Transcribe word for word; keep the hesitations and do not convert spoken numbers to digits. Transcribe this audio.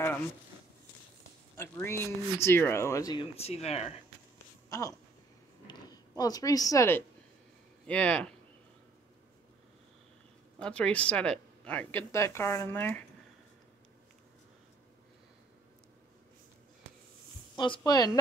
Um, a green zero, as you can see there. Oh. Well, let's reset it. Yeah. Let's reset it. Alright, get that card in there. Let's play another.